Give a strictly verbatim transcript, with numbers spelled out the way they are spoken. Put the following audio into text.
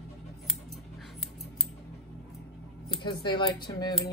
Because they like to move and